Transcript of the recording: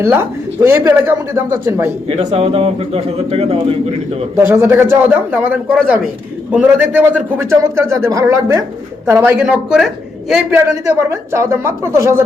তো এই পেয়ারটা কেমন কি দাম চাচ্ছেন ভাই? এটা চাওয়া দাম আপনার 10,000 টাকা, দামাদামি করে নিতে পারবেন। 10,000 টাকা চাওয়া দাম, দামাদামি করা যাবে। বন্ধুরা দেখতে পাচ্ছেন খুবই চমৎকার, যাদের ভালো লাগবে তারা বাইকে নক করে এই পেয়ারটা নিতে পারবেন। চাওয়া দাম মাত্র 10,000।